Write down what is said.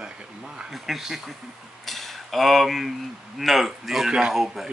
At my house. No, these are not holdback.